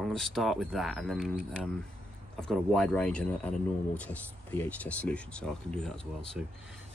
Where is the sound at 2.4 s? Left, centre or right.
Centre.